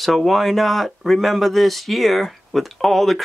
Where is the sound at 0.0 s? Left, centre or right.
Centre.